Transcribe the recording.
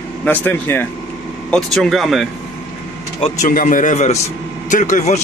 Następnie odciągamy rewers tylko i wyłącznie.